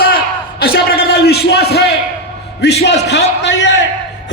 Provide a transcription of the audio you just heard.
अशा प्रकारचा विश्वास आहे, विश्वासघात नाहीये.